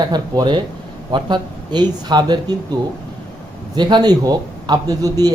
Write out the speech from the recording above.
রাখার পরে অর্থাৎ এই ছাদের কিন্তু যেখানেই হোক আপনি যদি